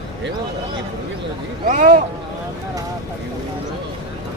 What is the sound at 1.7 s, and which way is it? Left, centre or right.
Speech, right.